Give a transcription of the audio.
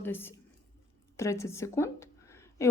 Десь 30 секунд. І